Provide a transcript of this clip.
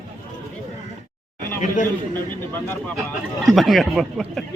బంగారు పాప.